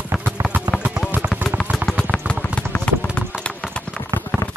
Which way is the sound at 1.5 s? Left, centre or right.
Centre.